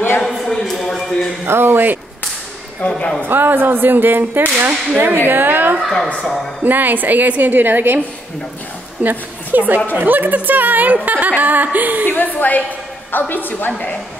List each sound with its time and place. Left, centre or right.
0.2 s a sound: centre
1.4 s speech: right
3.0 s speech: left
3.3 s speech: right
4.6 s a woman's voice: right
5.0 s speech: right
5.8 s a woman's voice: centre
6.6 s a woman's voice: right
9.0 s a woman's voice: right
12.1 s a woman's voice: left